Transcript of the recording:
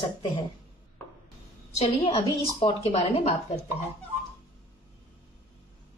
सकते हैं। चलिए अभी इस पॉट के बारे में बात करते हैं।